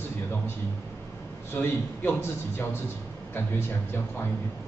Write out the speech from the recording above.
自己的东西，所以用自己教自己，感觉起来比较快一点。